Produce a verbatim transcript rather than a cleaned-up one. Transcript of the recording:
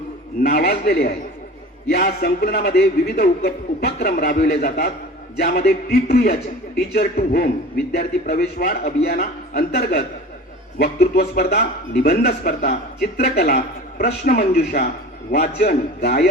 नावाजलेले आहे. या संकुलनामध्ये विविध उप- उपक्रम राबविले जातात, ज्यामध्ये T to H, teacher to home, विद्यार्थी प्रवेशवाढ अभियाना अंतर्गत वक्तृत्व स्पर्धा, निबंध स्पर्धा, चित्रकला, प्रश्नमंजुषा, वाचन, गायन.